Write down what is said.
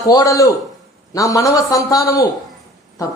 కోడలు, నా మనవ సంతానము.